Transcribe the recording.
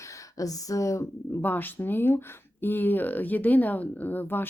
З башнею. І єдина ваша.